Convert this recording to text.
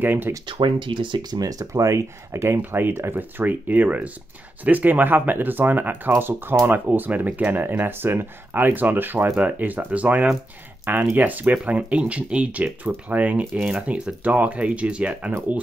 Game takes 20 to 60 minutes to play, a game played over 3 eras. So this game, I have met the designer at CastleCon. I've also met him again in Essen. Alexander Schreiber is that designer. And yes, we're playing in ancient Egypt. We're playing in, I think it's the Dark Ages yet, and also